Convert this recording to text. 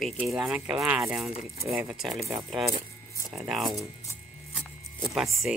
Peguei lá naquela área onde leva Charlie Brown pra dar o passeio.